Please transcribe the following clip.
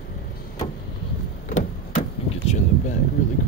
Get you in the back really quick.